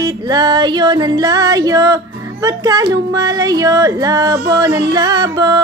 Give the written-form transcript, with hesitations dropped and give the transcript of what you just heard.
Layo ng layo, ba't ka lumalayo? Labo ng labo.